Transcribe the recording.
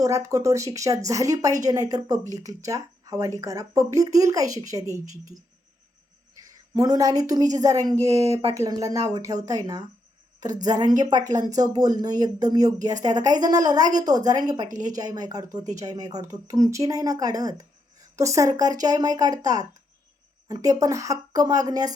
कठोरात कठोर शिक्षा झाली पाहिजे, नाही तर पब्लिकच्या हवाली करा. पब्लिक देईल काय शिक्षा द्यायची ती. म्हणून आणि तुम्ही जी जरांगे पाटलांना नावं ठेवताय ना, तर जरांगे पाटलांचं बोलणं एकदम योग्य असते. आता काही जणाला राग येतो, जरांगे पाटील ह्याची आईमाय काढतो, त्याची आईमाय काढतो. तुमची नाही ना काढत, तो सरकारची आईमाय काढतात आणि ते पण हक्क मागण्यास.